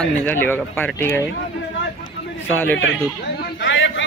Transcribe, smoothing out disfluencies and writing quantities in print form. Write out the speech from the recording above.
मागणी झाली बघा. पार्टी गाय, 6 लिटर दूध.